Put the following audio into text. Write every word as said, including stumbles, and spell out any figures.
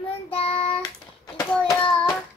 합니다. 이거요.